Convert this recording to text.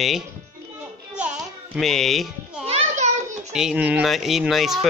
Me. Yes. Me. Yes. Eating nice food.